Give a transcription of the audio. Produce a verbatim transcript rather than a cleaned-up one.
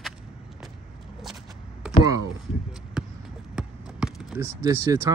Bro. This, this your time.